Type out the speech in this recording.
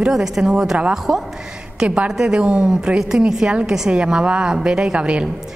De este nuevo trabajo que parte de un proyecto inicial que se llamaba Vera y Gabriel.